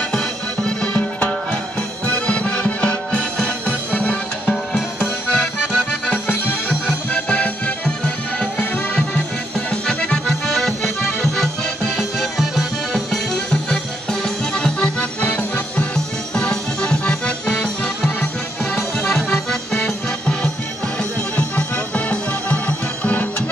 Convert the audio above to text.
(no speech)